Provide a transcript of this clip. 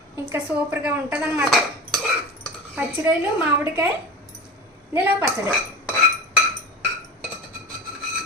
ఇంకా సూపర్గా ఉంటుంది అన్నమాట పచ్చి రొయ్యలు మామిడికాయ నిలవ పచ్చడి.